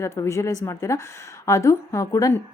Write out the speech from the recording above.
ಅಥವಾ ವಿಜುವಲೈಸ್ ಮಾಡ್ತೀರಾ, ಅದು ಕೂಡ.